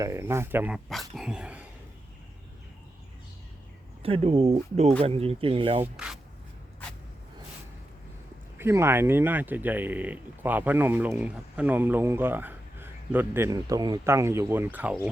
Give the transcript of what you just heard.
น่าจะมาปักเนี่ย ถ้าดูกันจริง ๆ แล้ว พิมายนี้น่าจะใหญ่กว่าพนมรุ้งครับ พนมรุ้งก็ โดดเด่นตรงตั้งอยู่บนเขา